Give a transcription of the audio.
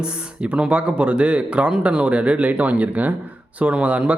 இப்போ நம்ம பார்க்க போகிறது கிராம்ப்டனில் ஒரு LED light வாங்கியிருக்கேன். ஸோ நம்ம அதை அன்பாக்ஸ்.